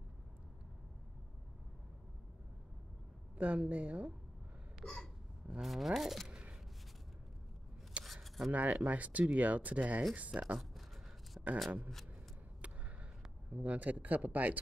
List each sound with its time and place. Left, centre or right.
3.3 s speech: right
4.8 s hiccup: centre
5.5 s speech: centre
8.0 s a sound: centre
8.5 s speech: right
11.4 s a sound: right
13.5 s speech: right